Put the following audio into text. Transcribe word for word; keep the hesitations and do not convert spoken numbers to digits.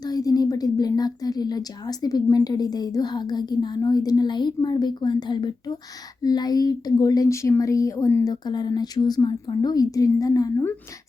ಇದ್ದೀನಿ, ಬಟ್ ಇದು ಬ್ಲೆಂಡ್ ಆಗ್ತಾ ಇರಲಿಲ್ಲ, ಜಾಸ್ತಿ ಪಿಗ್ಮೆಂಟೆಡ್ ಇದೆ ಇದು. ಹಾಗಾಗಿ ನಾನು ಇದನ್ನು ಲೈಟ್ ಮಾಡಬೇಕು ಅಂತ ಹೇಳಿಬಿಟ್ಟು ಲೈಟ್ ಗೋಲ್ಡನ್ ಶಿಮ್ಮರಿ ಒಂದು ಕಲರನ್ನು ಚೂಸ್ ಮಾಡಿಕೊಂಡು ಇದರಿಂದ ನಾನು.